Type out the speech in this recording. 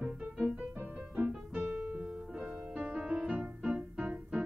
(no speech)